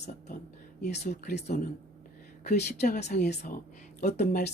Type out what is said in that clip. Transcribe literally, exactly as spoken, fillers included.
없었던 예수 그리스도는 그 십자가상에서 어떤 말씀